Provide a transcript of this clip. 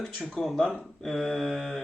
Çünkü ondan.